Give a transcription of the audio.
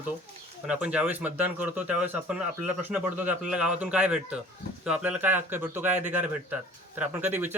पण आपण ज्यावेळेस मतदान करतो त्यावेळेस आपल्याला प्रश्न पडतो की आपल्याला गावातून काय भेटतं किंवा आपल्याला काय हक्क भेटतो, काय अधिकार भेटतात. तर आपण कधी विचार.